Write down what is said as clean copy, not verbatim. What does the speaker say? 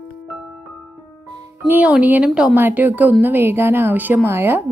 ഇനി ഒണിയനും ടൊമാറ്റോ ഒക്കെ ഒന്ന് വേകാൻ ആവശ്യമായ